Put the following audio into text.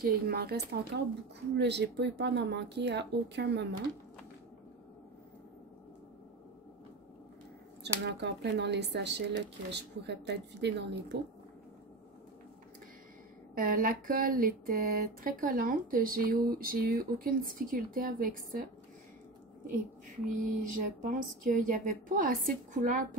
Il m'en reste encore beaucoup, là. J'ai pas eu peur d'en manquer à aucun moment. J'en ai encore plein dans les sachets là, que je pourrais peut-être vider dans les pots. La colle était très collante. J'ai eu aucune difficulté avec ça. Et puis, je pense qu'il n'y avait pas assez de couleurs pour